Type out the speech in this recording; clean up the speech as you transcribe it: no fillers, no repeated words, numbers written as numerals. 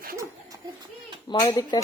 ময়ের দিকটা।